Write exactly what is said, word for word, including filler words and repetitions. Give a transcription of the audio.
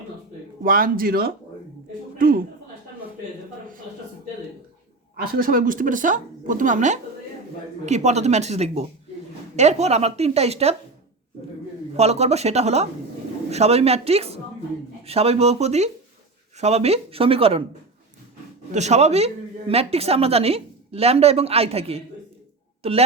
One zero two. আসলে সবাই বুঝতে পেরেছ? প্রথমে আমরা কি পর্যাপ্ত ম্যাট্রিক্স লিখব। এরপর আমরা তিনটা স্টেপ ফলো করব, সেটা হলো স্বাভাবিক ম্যাট্রিক্স, স্বাভাবিক বহুপদী, স্বাভাবিক সমীকরণ। তো স্বাভাবিক ম্যাট্রিক্স আমরা জানি ল্যামডা এবং আই থাকে। তো।